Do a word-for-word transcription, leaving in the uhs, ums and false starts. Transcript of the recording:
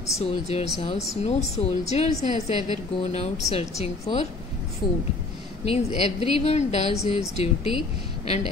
Soldier's house. No soldiers has ever gone out searching for food. Means everyone does his duty and.